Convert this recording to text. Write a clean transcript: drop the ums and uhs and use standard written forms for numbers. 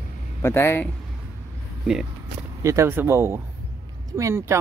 ប៉ុន្តែនេះវាទៅសបោមានចង់។